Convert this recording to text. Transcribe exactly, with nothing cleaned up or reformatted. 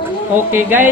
Okay guys.